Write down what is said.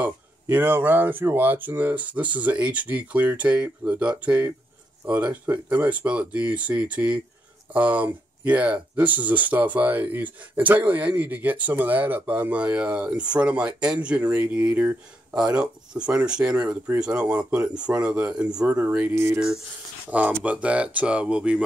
You know, Ron, if you're watching this, this is a HD clear tape, the duct tape. Oh, did I might spell it D-U-C-T. Yeah, this is the stuff I use. And technically, I need to get some of that up on my, in front of my engine radiator. I don't, if I understand right with the previous, I don't want to put it in front of the inverter radiator. But that will be